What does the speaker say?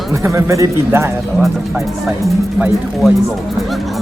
ไม่ได้บินได้นะแต่ว่าจะไปทั่วยุโรปเลย